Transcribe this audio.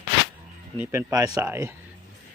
นี่เป็นปลายสาย